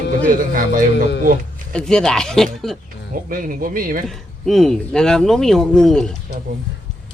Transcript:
ไปซื้อตั้งหาใบมันดอกบัว เสียดาย 61ถึงบ่มีไหม อืมนั่นล่ะมันมี61นั่นล่ะ ครับผม